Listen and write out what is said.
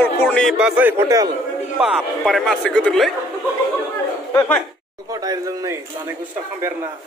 तामुलपुरनि बाजै हटेल बापारे मासे गोदोरलै। फै डाइरेक्ट जों नै जानायखौ स्टार्ट खालामबाय आरोना।